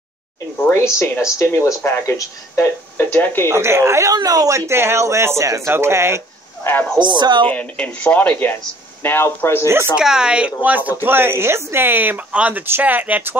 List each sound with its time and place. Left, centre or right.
0.7 s speech: left
3.4 s speech: right
4.1 s speech: right
5.7 s speech: right
6.6 s speech: left
7.4 s speech: left
9.9 s a woman's voice: centre; by 12.2 s right
12.3 s speech: right